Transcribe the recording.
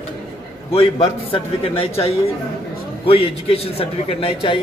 कोई birth certificate नहीं चाहिए, कोई एजुकेशन सर्टिफिकेट नहीं चाहिए।